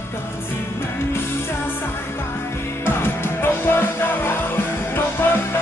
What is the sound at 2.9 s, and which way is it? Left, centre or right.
Music, left.